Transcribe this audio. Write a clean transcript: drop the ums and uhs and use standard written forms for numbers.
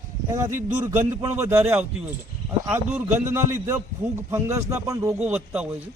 એનાથી દુર્ગંધ પણ વધારે આવતી હોય છે અને આ દુર્ગંધના લીધે ફૂગ ફંગસના પણ રોગો વધતા હોય છે.